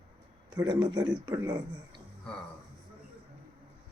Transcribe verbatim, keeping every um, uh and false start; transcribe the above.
थोड्या मतानेच पडला होता. हा.